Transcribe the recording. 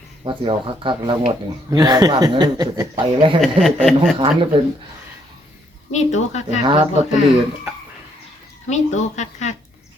ว่าสิเอาคักๆแล้วงวดนี้ว่าว่างเงินสิไปแล้วไปหนองหานแล้วเป็น มีโตคักๆ ไปหาลอตเตอรี่ มีโตคัก